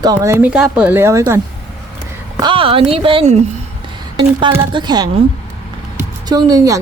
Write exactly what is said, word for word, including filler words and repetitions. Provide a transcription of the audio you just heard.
กล่องอะไรไม่กล้าเปิดเลยเอาไว้ก่อน อ้ออันนี้เป็น เป็นปั้นแล้วก็แข็ง ช่วงหนึ่งอยาก